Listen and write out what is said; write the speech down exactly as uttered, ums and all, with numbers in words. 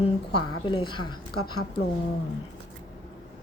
ขวาไปเลยค่ะ ก็พับลง